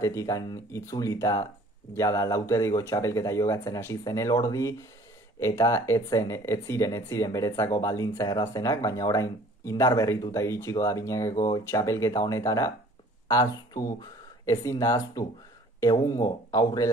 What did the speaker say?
Batetikan itzulita jada lauterdiko txapelketa jokatzen hasi zen Elordi, eta ez ziren beretzako baldintza errazenak, baina orain indar berrituta iritsiko da binakako txapelketa honetara. Ezin da ahaztu egungo aurrela.